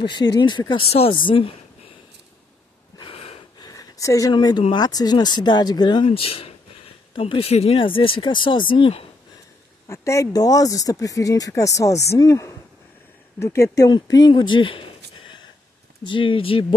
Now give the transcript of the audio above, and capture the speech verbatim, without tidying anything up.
Preferindo ficar sozinho. Seja no meio do mato, seja na cidade grande. Estão preferindo, às vezes, ficar sozinho. Até idosos estão preferindo ficar sozinho do que ter um pingo de, de, de